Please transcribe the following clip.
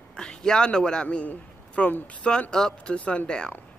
Y'all know what I mean. From sun up to sundown.